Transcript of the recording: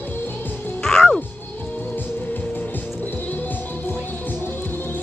Ow!